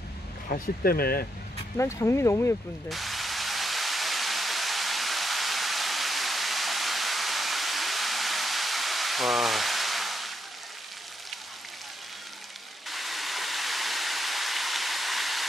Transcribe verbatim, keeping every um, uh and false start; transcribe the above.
가시 때문에. 난 장미 너무 예쁜데. 와.